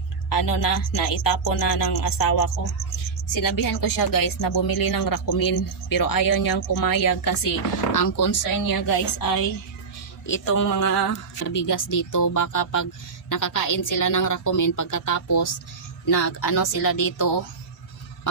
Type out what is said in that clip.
Ano na, naitapon na ng asawa ko. Sinabihan ko siya guys na bumili ng Racumin, pero ayaw niyang pumayag kasi ang concern niya guys ay itong mga bigas dito. Baka pag nakakain sila ng Racumin pagkatapos nag ano sila dito.